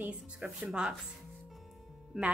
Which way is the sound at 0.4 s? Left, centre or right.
Right.